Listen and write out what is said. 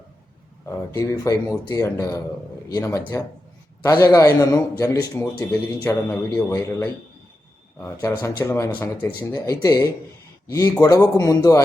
TV5 Murthy and ఈయన మధ్య. తాజాగా ఆయనను జర్నలిస్ట్ మూర్తి బెదిరించాడన్న వీడియో వైరల్ అయి చాలా సంచలనమైన సంగతి తెలిసిందే. అయితే ఈ గొడవకు ముందు.